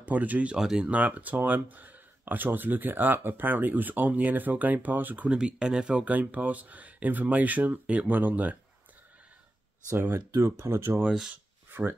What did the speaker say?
Apologies, I didn't know at the time. I tried to look it up. Apparently it was on the NFL Game Pass. According to the NFL Game Pass information, it went on there. So I do apologise for it.